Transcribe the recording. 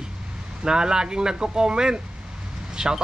Na laging nagko-comment. Shout